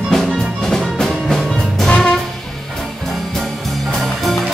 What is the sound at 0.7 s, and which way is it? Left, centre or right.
Music, centre.